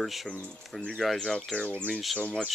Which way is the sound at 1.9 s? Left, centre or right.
Centre.